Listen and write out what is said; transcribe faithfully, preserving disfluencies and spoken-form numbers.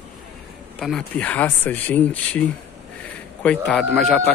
Tá na pirraça, gente. Coitado, mas já tá.